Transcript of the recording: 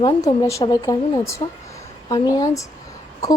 তোমরা সবাই কেমন আছো? আমি আজ খুব